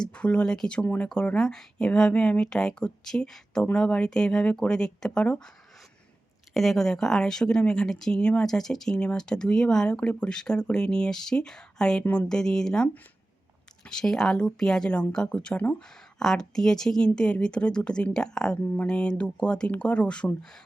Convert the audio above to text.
ভুল হলে কিছু মনে করো না, এভাবে আমি ট্রাই করছি, তোমরাও বাড়িতে এভাবে করে দেখতে পারো। এ দেখো দেখো 250 গ্রাম এখানে চিংড়ি মাছ আছে। চিংড়ি মাছটা ধুয়ে ভালো করে পরিষ্কার করে নিয়ে এসেছি। আর এর মধ্যে দিয়ে দিলাম সেই আলু, পেঁয়াজ, লঙ্কা কুচানো। আর দিয়েছি কিন্তু এর ভিতরে দুটো তিনটা মানে দু কোয়া তিন কোয়া রসুন।